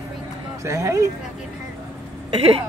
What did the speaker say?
Say hey.